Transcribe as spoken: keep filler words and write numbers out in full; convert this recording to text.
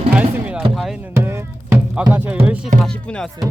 다 했습니다. 다 했는데 아까 제가 열 시 사십 분에 왔으니까.